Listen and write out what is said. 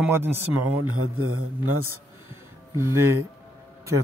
غادي نسمعوا لهاد الناس اللي.